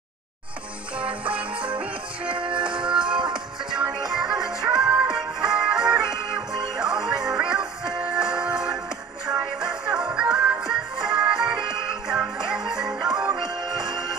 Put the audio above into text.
Can't wait to meet you. So join the animatronic family. We open real soon. Try your best to hold on to sanity. Come get to know me.